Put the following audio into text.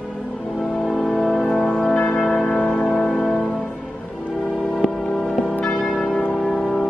(no speech)